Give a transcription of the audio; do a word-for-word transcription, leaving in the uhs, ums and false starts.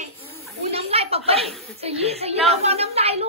อุ้ยน้ำลายปะเป้ยสยีสยีเราน้ำลายลู